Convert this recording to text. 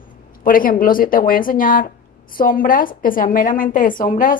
Por ejemplo, si te voy a enseñar sombras, que sean meramente de sombras.